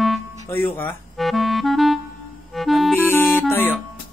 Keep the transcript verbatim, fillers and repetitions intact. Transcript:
Toyo ka? Lambi toyo.